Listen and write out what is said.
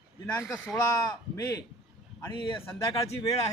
दिनांक 16 मे आणि संध्याकाळची वेळ आहे.